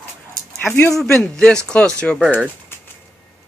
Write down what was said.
Have you ever been this close to a bird?